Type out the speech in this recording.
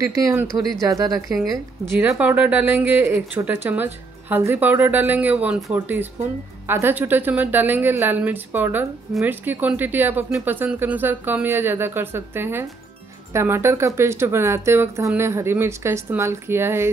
Quantity हम थोड़ी ज़्यादा रखेंगे। जीरा पाउडर डालेंगे 1 छोटा चम्मच, हल्दी पाउडर डालेंगे 1/4 टीस्पून, आधा छोटा चम्मच डालेंगे लाल मिर्च पाउडर। मिर्च की क्वांटिटी आप अपनी पसंद के अनुसार कम या ज़्यादा कर सकते हैं। टमाटर का पेस्ट बनाते वक्त हमने हरी मिर्च का इस्तेमाल किया है,